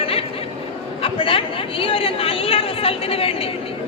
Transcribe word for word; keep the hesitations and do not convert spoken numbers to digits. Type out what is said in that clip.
അപ്പോഴ് ഈ ഒരു നല്ല റിസൾട്ടിന് വേണ്ടി.